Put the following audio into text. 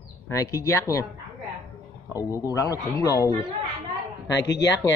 2 ký giác nha. Ồ, con rắn nó khổng lồ. 2 ký giác nha.